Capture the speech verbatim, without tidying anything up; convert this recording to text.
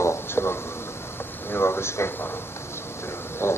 中学入学試験かな。してるんで。